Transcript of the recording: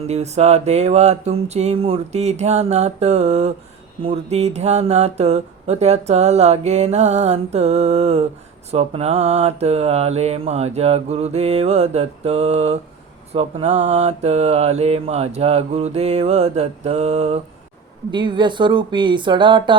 दिवसा देवा तुमची मूर्ती ध्यानात, मूर्ती ध्यानात, त्याचा लागेना अंत. स्वप्नात आले माझ्या गुरुदेव दत्त, स्वप्नात आले माझ्या गुरुदेव दत्त. दिव्य स्वरूपी सडाटा.